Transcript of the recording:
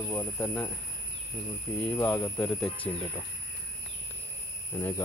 അതുപോലെ തന്നെ നമുക്ക് ഈ ഭാഗത്തൊരു തെച്ചിയുണ്ട് കേട്ടോ. അങ്ങനെ.